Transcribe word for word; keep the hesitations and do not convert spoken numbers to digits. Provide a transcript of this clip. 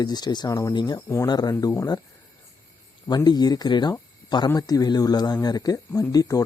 Registration ஆன வண்டிங்க. Owner ரெண்டு ஓனர். வண்டி இருக்கிற இடம் பரமத்தி வேலூரில் தாங்க இருக்குது. வண்டி.